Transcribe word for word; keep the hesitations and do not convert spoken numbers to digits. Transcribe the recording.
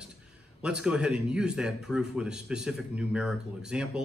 Let's go ahead and use that proof with a specific numerical example.